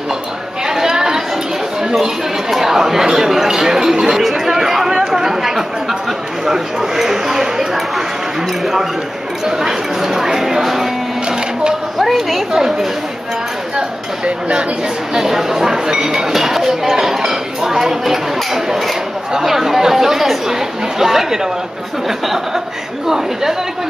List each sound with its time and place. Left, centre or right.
0.7 s chatter: centre
1.8 s a sound: centre
2.5 s speech: centre
9.6 s speech: centre
12.0 s speech: centre
13.7 s speech: right
15.1 s speech: centre
23.0 s speech: centre